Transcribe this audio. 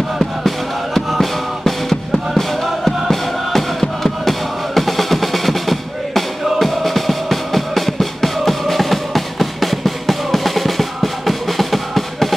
(no speech)